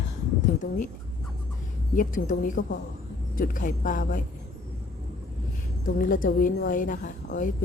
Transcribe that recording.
ถึงตรงนี้ เย็บถึงตรงนี้ก็พอจุดไข่ปลาไว้ ตรงนี้เราจะเว้นไว้นะคะเอาไว้